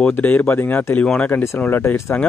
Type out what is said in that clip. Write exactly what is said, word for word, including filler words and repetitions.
Both tyre பார்த்தீங்கன்னா தெளிவான condition உள்ள டயர்ஸ் தாங்க.